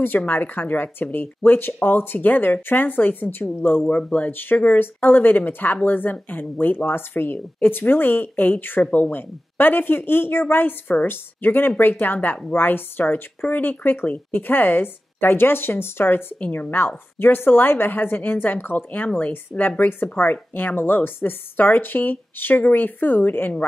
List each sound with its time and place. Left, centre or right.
0.2 s a woman's voice: left
19.0 s a woman's voice: left